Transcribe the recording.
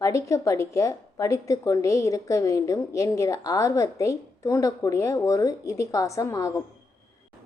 படிக்க படிக்க படித்து கொண்டே இருக்க வேண்டும் என்கிற ஆர்வத்தை தூண்டக்கூடிய ஒரு இதிகாசம் ஆகும்.